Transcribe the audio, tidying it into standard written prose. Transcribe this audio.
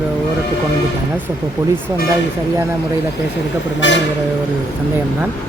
ஓரத்துக்கு கொண்டு வந்துட்டாங்க. ஸோ இப்போ போலீஸ் வந்தால் இது சரியான முறையில் கேஸ் எடுக்கப்படுமானு ஒரு சந்தேகம்தான்.